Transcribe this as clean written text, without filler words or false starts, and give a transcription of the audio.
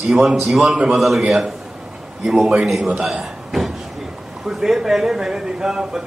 जीवन जीवन में बदल गया, ये मुंबई ने ही बताया है। कुछ देर पहले मैंने देखा।